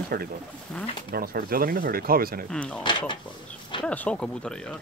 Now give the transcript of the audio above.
ساڑی دا۔ داݨا ساڑ زیادہ نہیں نا ساڑے، کھاوے سے نے۔ 300 کبوتر ہے یار۔